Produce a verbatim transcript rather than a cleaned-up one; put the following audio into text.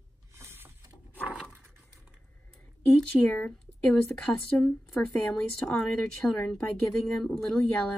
Each year, it was the custom for families to honor their children by giving them little yellow.